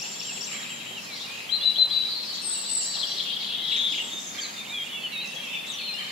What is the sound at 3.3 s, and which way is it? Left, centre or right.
Bird, left.